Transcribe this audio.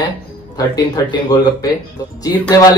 13 13 गोलगप्पे। तो जीतने वाले।